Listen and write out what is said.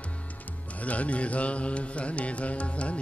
प ध नि सा सा नि सा सा।